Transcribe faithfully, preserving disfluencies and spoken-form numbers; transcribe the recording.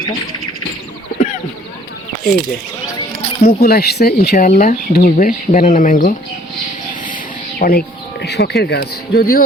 এই যে মুকুল আসছে, ইনশাআল্লাহ ধরবে। ব্যানানা ম্যাঙ্গো অনেক শখের গাছ, যদিও।